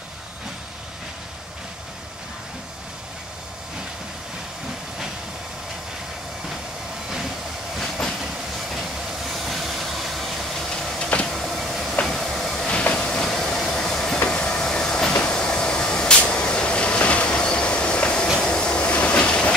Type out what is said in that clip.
(no speech)